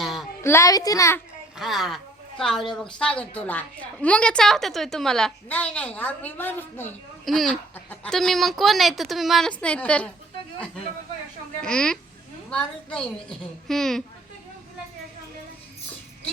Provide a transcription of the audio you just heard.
लाविते ना. हा, चावले मग सांगेन तुला. मुंग्या चावतात होय तुम्हाला? नाही नाही, आम्ही माणूस नाही. तुम्ही मग कोण आहे तर? तुम्ही माणूस नाही तर? हम्म? माणूस नाही मी. हम्म.